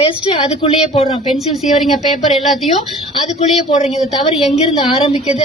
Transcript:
Waste அதுக்குள்ளேயே போடுறோம். Pencil சீவரிங்க, paper எல்லாத்தையும் அதுக்குள்ளேயே போடுறீங்க. இந்த தவறு எங்கிருந்து ஆரம்பிக்குது?